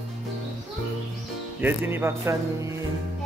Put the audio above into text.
예진이 박사님.